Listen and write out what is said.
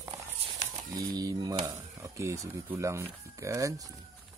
5. Okey, sini tulang ikan. Sini.